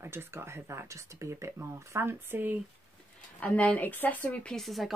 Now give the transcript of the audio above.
I just got her that just to be a bit more fancy. And then accessory pieces I got.